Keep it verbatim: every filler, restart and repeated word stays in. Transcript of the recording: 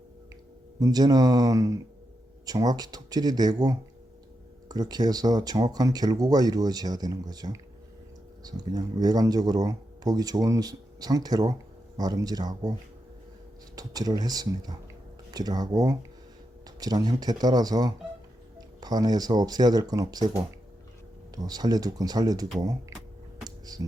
문제는 정확히 톱질이 되고 그렇게 해서 정확한 결과가 이루어져야 되는 거죠. 그래서 그냥 외관적으로 보기 좋은 상태로 마름질하고 톱질을 했습니다. 톱질을 하고 톱질한 형태에 따라서 판에서 없애야 될 건 없애고 또 살려둘 건 살려두고.